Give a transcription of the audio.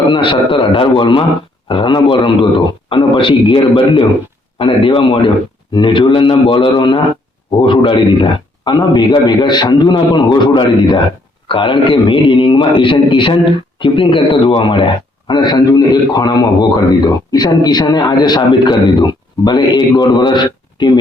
શરૂઆતના 17-18 બોલમાં રન બોલ રમતો હતો અને પછી ગેર બદલ્યો અને દેવા માંડ્યો. ન્યૂઝીલેન્ડના બોલરોના હોશ ઉડાડી દીધા અને ભેગા ભેગા સંજુના પણ હોશ ઉડાડી દીધા, કારણ કે મિડ ઇનિંગમાં ઈશાન કિશન કીપિંગ કરતા જોવા મળ્યા અને સંજુને એક ખૂણામાં ઊભો કરી દીધો. ઈશાન કિશને આજે સાબિત કરી દીધું, ભલે 1-1.5 વર્ષ ટીમ.